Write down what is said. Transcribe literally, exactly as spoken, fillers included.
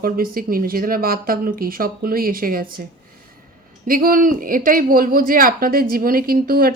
বৃশ্চিক, মীন রাশি। তাহলে বাদ থাকলো কি? সবগুলোই এসে গেছে। দেখুন, এটাই বলবো যে আপনাদের জীবনে কিন্তু।